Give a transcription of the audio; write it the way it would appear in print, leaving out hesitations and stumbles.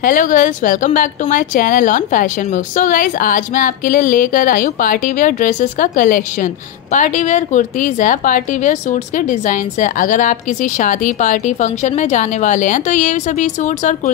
Hello girls, welcome back to my channel on Fashion Book. So guys, आज मैं आपके लिए लेकर आई हूँ party wear dresses का collection. Party wear kurtis है, party wear suits के डिज़ाइन है। अगर आप किसी शादी पार्टी फंक्शन में जाने वाले हैं तो ये सभी सूट्स और